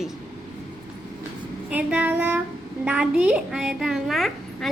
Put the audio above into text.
এটা হলো দাদি আর এটা মা।